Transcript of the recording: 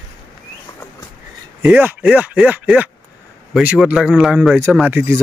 ए ए ए ए भैँसी गोठ लाग्नु रहेछ माथि।